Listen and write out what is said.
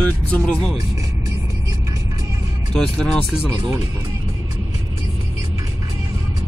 Е замръзнал вече. Той е тръгнал слиза надолу ли?